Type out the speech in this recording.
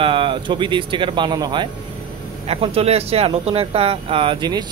ছবি দিয়ে স্টিকার বানানো হয়। এখন চলে এসেছে নতুন একটা জিনিস।